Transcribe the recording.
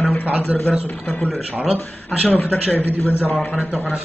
وتفعل زر الجرس وتختار كل الإشعارات عشان ما يفوتكش اي فيديو بينزل على قناتنا وقناة.